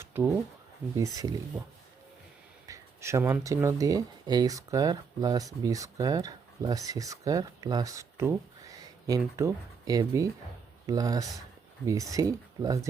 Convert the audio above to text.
Two BC লিখব। সমান চিহ্ন দিয়ে a square plus b square plus c square plus two into a b plus bc plus।